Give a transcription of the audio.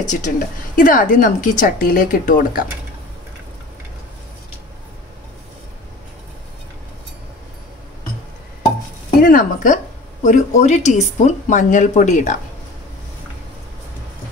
വെച്ചിട്ടുണ്ട്. ഇതാദ്യം നമുക്ക് ഈ ചട്ടിയിലേക്ക് ഇട്ട് കൊടുക്കാം. ഇനി നമുക്ക് ഒരു ടീസ്പൂൺ മഞ്ഞൾപ്പൊടി ഇടാം.